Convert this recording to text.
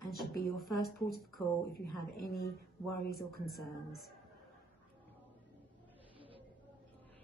And should be your first port of call if you have any worries or concerns.